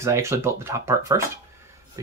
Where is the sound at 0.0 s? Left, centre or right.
Centre.